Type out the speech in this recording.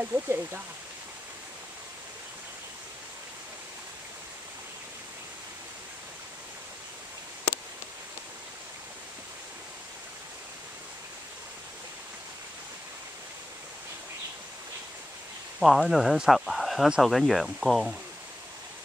係嗰隻嚟㗎。哇！喺度享受緊陽光。